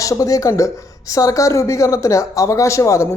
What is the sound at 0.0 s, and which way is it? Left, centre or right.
Speech, left.